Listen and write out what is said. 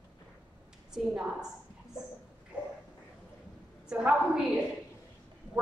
Seeing nods. Yes. Okay. So how can we